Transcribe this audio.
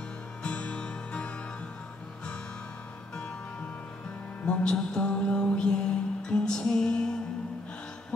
望着道路亦變遷。